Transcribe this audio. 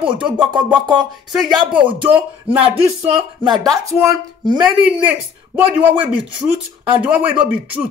Ojo gboko, say Iyabo Ojo na this one, na that one, many names, both the one wey be truth and the one wey no be truth.